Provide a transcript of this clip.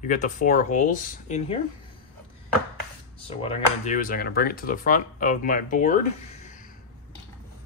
You get the four holes in here. So what I'm gonna do is I'm gonna bring it to the front of my board.